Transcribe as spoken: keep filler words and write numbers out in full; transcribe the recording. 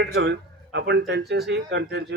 करून आपण त्यांच्याशी, कारण त्यांची.